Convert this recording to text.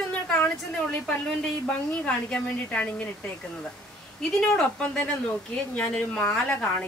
ഒന്ന് കാണിച്ചതേ ഉള്ളൂ. ഈ പല്ലുവിന്റെ ഈ ഭംഗി കാണിക്കാൻ വേണ്ടിയിട്ടാണ് ഇങ്ങനെ ഇട്ടേക്കുന്നത്. ഇതിനോടൊപ്പം തന്നെ നോക്കി ഞാനൊരു മാല.